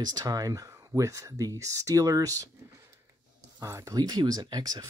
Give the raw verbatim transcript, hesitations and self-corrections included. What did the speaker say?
His time with the Steelers. Uh, I believe he was an X F.